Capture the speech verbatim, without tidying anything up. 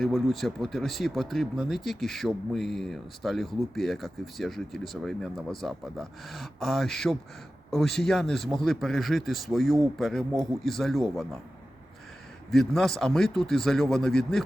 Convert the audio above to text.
Революція проти Росії потрібна не тільки, щоб ми стали глупее, як і всі жителі современного Запада, а щоб росіяни змогли пережити свою перемогу ізольовано від нас, а ми тут ізольовано від них.